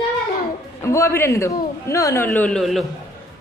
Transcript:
वो अभी रहने दो। नो नो, लो लो लो।